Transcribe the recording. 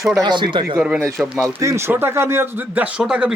টাকা বিক্রি করবেন এইসব মাল। 300 টাকা নিয়ে যদি 150 টাকা।